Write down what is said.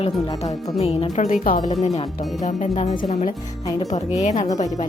ഒന്നുമില്ല കേട്ടോ. ഇപ്പം മെയിനായിട്ടുള്ളത് ഈ കോവലം തന്നെയാണ് കേട്ടോ. ഇതാകുമ്പോൾ എന്താണെന്ന് വെച്ചാൽ നമ്മൾ അതിന്റെ പുറകെ നടന്ന് പരിപാലിക്കണം.